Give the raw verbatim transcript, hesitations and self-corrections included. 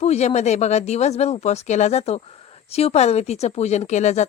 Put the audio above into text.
पूजेमध्ये बघा दिवसभर उपवास केला जातो, शिवपार्वतीचं पूजन केलं जातं.